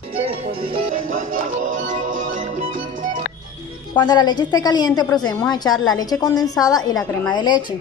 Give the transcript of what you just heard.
Cuando la leche esté caliente, procedemos a echar la leche condensada y la crema de leche.